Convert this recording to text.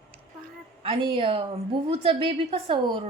आणि बुबूचं बेबी कसं ओरड.